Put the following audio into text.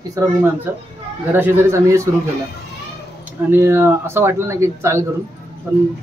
तिसरा रूम आहे आमचा. घराशेजारीच आम्ही हे सुरू केलं आणि असं वाटलं नाही की चालेल करून, पण.